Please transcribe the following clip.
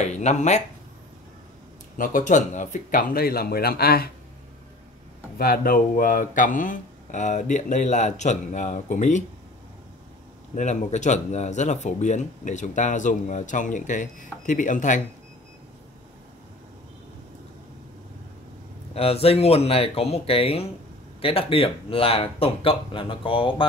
1,5 mét. Nó có chuẩn phích cắm đây là 15A. Và đầu cắm điện đây là chuẩn của Mỹ. Đây là một cái chuẩn rất là phổ biến để chúng ta dùng trong những cái thiết bị âm thanh. Dây nguồn này có một cái đặc điểm là tổng cộng là nó có